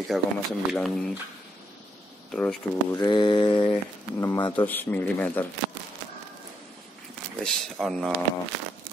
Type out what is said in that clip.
3,9, terus dhuwure 600 mm. Wis ana.